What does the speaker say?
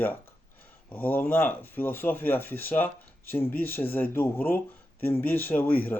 Головна філософія Фіша: чим більше зайду в гру, тим більше виграю.